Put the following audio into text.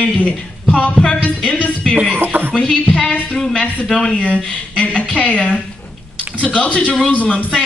Ended, Paul purposed in the Spirit when he passed through Macedonia and Achaia to go to Jerusalem, saying,